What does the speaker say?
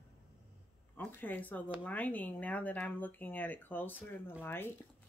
Okay, so the lining, now that I'm looking at it closer in the light,